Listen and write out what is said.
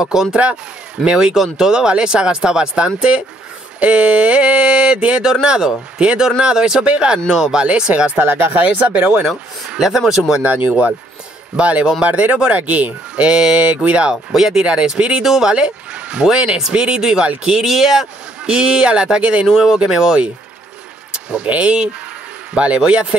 Contra, me voy con todo, ¿vale? Se ha gastado bastante. Tiene tornado, tiene tornado, ¿eso pega? No, vale, se gasta la caja esa, pero bueno, le hacemos un buen daño igual. Vale, bombardero por aquí. Cuidado, voy a tirar espíritu, ¿vale? Buen espíritu y valquiria. Y al ataque de nuevo que me voy. Ok. Vale, voy a hacer